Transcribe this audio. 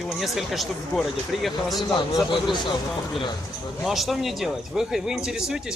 Несколько штук в городе. Приехала сюда за погрузку автомобиля. Ну а что мне делать? Вы интересуетесь?